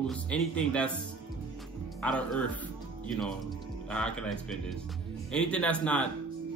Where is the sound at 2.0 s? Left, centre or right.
Centre.